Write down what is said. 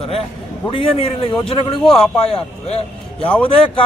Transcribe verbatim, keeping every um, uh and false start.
ಕುಡಿಯ ನೀರಿನ ಯೋಜನೆಗಳಿಗೂ ಅಪಾಯ ಆಗ್ತದೆ. ಯಾವುದೇ.